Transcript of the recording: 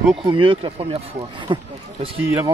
Beaucoup mieux que la première fois. Parce qu'il avance.